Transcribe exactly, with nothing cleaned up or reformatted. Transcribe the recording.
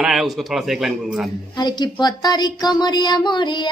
है उसको थोड़ा सा एक लाइन गुनगुना दीजिए। अरे कि पतरी कमरिया मोरिया।